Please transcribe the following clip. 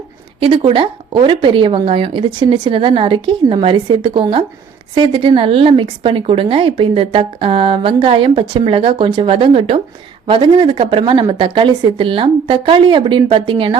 இது கூட ஒரு பெரிய வெங்காயம், இது சின்ன சின்னதாக நறுக்கி இந்த மாதிரி சேர்த்துக்கோங்க. சேர்த்துட்டு நல்லா மிக்ஸ் பண்ணி கொடுங்க. இப்போ இந்த வெங்காயம் பச்சை மிளகாய் கொஞ்சம் வதங்கட்டும். வதங்கினதுக்கு அப்புறமா நம்ம தக்காளி சேர்த்துடலாம். தக்காளி அப்படின்னு பார்த்தீங்கன்னா